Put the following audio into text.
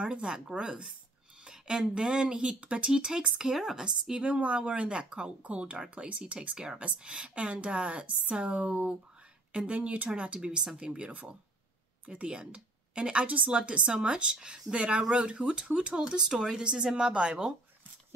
Part of that growth. And then he takes care of us, even while we're in that cold, cold, dark place, he takes care of us. And then you turn out to be something beautiful at the end. And I just loved it so much that I wrote who told the story. This is in my Bible.